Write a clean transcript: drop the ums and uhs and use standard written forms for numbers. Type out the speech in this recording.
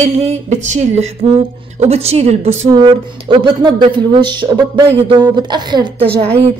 اللي بتشيل الحبوب وبتشيل البثور وبتنظف الوش وبتبيضه وبتأخر التجاعيد.